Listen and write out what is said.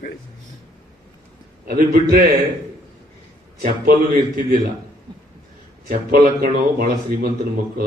ಅದು ಬಿಟ್ರೆ ಚಪ್ಪಲು ಇರ್ತಿದ್ದಿಲ್ಲ. ಚಪ್ಪಲ್ ಹಾಕೊಂಡು ಬಹಳ ಶ್ರೀಮಂತನ ಮಕ್ಕಳು.